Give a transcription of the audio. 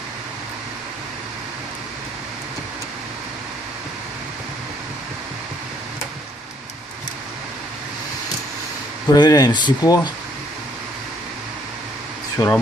Проверяем стекло. Все работает.